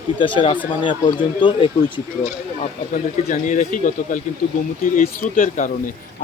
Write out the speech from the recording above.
তিতাসের আসমানিয়া পর্যন্ত একই চিত্র। আপনাদেরকে জানিয়ে রাখি, গতকাল কিন্তু গোমতীর এই স্রোতের কারণে।